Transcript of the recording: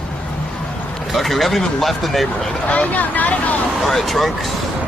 Okay, we haven't even left the neighborhood. I know, not at all. All right, trunks.